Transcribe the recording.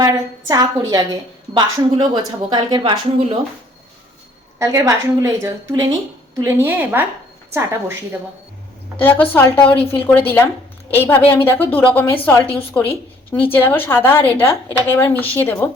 আর চা করি আগে, বাসনগুলো গোছাবো, কালকের বাসনগুলো এই যে তুলে নিই, তুলে নিয়ে এবার চাটা বসিয়ে দেবো। তো দেখো সল্টটাও রিফিল করে দিলাম। এইভাবে আমি দেখো দু রকমের সল্ট ইউজ করি, নিচে দেখো সাদা আর এটাকে এবার মিশিয়ে দেবো।